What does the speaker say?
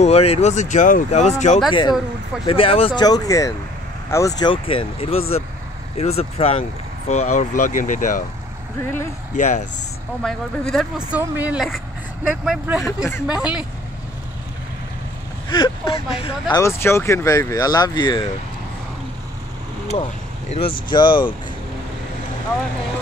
Worry, it was a joke. I was joking. That's so rude, for sure. Maybe I was joking. I was joking. It was a prank for our vlogging video. Really? Yes. Oh my god, baby, that was so mean. Like my breath is smelling. Oh my god. I was joking, baby. I love you. It was a joke. Okay.